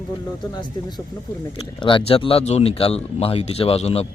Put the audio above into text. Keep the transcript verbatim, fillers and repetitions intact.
बोललो होतो आणि आज ते मी स्वप्न पूर्ण केलं. राज्यातला जो निकाल महायुतीच्या बाजूनं.